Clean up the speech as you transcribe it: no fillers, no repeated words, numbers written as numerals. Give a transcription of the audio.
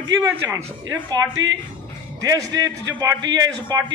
Give a chance. एह् party देश दे हित च पार्टी ऐ, इस पार्टी।